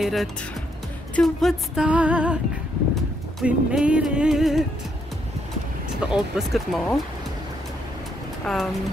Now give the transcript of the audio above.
Made it to Woodstock. We made it to the old Biscuit Mall.